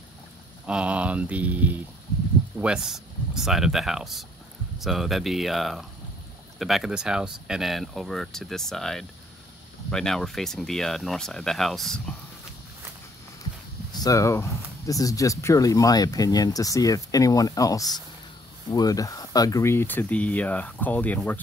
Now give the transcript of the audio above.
on the west side of the house. So that'd be the back of this house and then over to this side. Right now we're facing the north side of the house. So this is just purely my opinion to see if anyone else would agree to the quality and